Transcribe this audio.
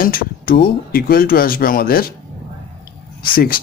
2 equal to আসবে আমাদের 60।